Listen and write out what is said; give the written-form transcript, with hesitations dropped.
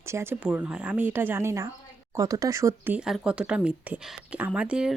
ইচ্ছে আছে পূরণ হয়। আমি এটা জানি না কতটা সত্যি আর কতটা মিথ্যে। আমাদের।